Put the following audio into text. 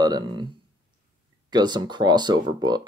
And got some crossover book.